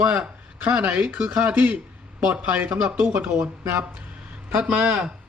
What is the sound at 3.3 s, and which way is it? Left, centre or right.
Speech, right.